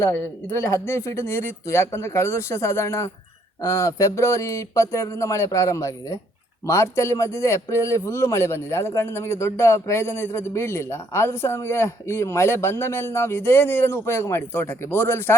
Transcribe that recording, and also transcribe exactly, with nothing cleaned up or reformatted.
ಇದರಲ್ಲಿ ಹದಿನೈದು ಫೀಟ್ ನೀರಿತ್ತು. ಯಾಕಂದರೆ ಕಳೆದ ವರ್ಷ ಸಾಧಾರಣ ಫೆಬ್ರವರಿ ಇಪ್ಪತ್ತೆರಡರಿಂದ ಮಳೆ ಪ್ರಾರಂಭ ಆಗಿದೆ. ಮಾರ್ಚಲ್ಲಿ ಮಧ್ಯೆ ಏಪ್ರಿಲಲ್ಲಿ ಫುಲ್ಲು ಮಳೆ ಬಂದಿದೆ. ಆದ ಕಾರಣ ನಮಗೆ ದೊಡ್ಡ ಪ್ರಯೋಜನ ಇದರದ್ದು ಬೀಳಲಿಲ್ಲ. ಆದರೂ ಸಹ ನಮಗೆ ಈ ಮಳೆ ಬಂದ ಮೇಲೆ ನಾವು ಇದೇ ನೀರನ್ನು ಉಪಯೋಗ ಮಾಡಿ ತೋಟಕ್ಕೆ ಬೋರ್ವೆಲ್ ಸ್ಟಾರ್ಟ್.